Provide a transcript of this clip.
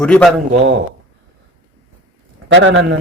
조립하는 거 깔아놨는.